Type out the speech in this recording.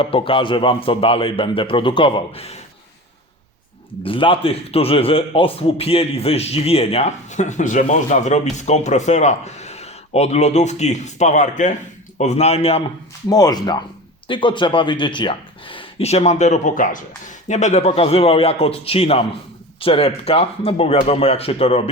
Pokażę Wam, co dalej będę produkował. Dla tych, którzy osłupieli ze zdziwienia, że można zrobić z kompresora od lodówki spawarkę, oznajmiam, można. Tylko trzeba wiedzieć jak. I się Mandero pokaże. Nie będę pokazywał, jak odcinam czerepka, no bo wiadomo, jak się to robi.